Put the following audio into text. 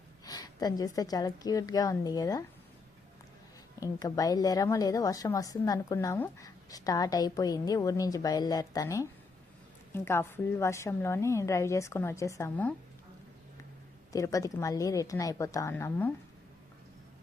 తను చూస్తే చాలా క్యూట్గా ఉంది కదా. ఇంకా బయలుదేరామో లేదో వర్షం వస్తుంది అనుకున్నాము, స్టార్ట్ అయిపోయింది ఊరి నుంచి బయలుదేరుతానే. ఇంకా ఫుల్ వర్షంలోనే డ్రైవ్ చేసుకుని వచ్చేసాము. తిరుపతికి మళ్ళీ రిటర్న్ అయిపోతా ఉన్నాము.